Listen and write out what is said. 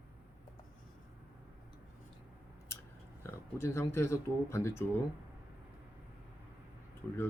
자, 꽂은 상태에서 또 반대쪽 돌려.